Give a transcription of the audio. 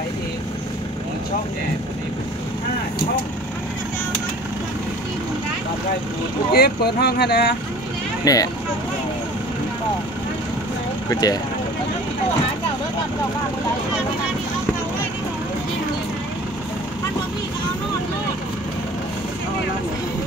อีกกี่ช่องเนี่ย ห้าช่อง บ้านไร่ภูหลวง เจ๊เปิดห้องให้นะ เนี่ย กุญแจ มันบ่มีก็เอานอนโลด